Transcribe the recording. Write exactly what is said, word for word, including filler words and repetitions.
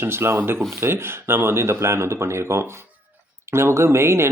வந்து கொடுத்து நம்ம வந்து இந்த பிளான் வந்து பண்ணியிருக்கோம். நமக்கு மெயின்.